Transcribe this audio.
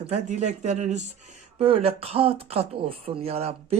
Ve dilekleriniz böyle kat kat olsun ya Rabbi.